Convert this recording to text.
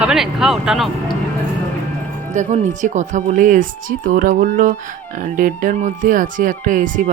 খাবে না? খাও, টানো। দেখো নিচে কথা বলে এসছি, তো ওরা বললো 1:30টার মধ্যে আছে একটা এসি।